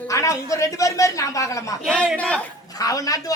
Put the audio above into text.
ஆனா உங்க ரெண்டு பேரும் மாதிரி நான் பார்க்கலாமா? ஏன், என்ன? அவன் நாட்டு.